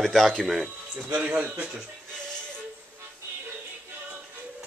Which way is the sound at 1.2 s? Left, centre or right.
Right.